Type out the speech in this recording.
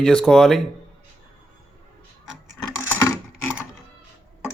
చేసుకోవాలి.